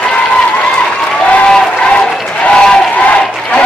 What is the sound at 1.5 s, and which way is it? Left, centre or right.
Applause, left.